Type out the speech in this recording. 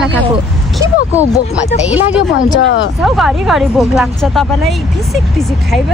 खाएको के भएको, भोक मात्रै लाग्यो भन्छ। घरिघरि भोक लाग्छ तपाईँलाई, फिसिक फिसिक खाइ।